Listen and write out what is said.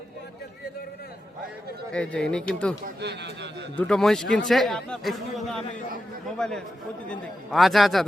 এই যে ইনি কিন্তু দুটো মহিষ কিনছে। আচ্ছা আচ্ছা।